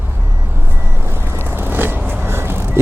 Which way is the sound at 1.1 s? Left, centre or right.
Right.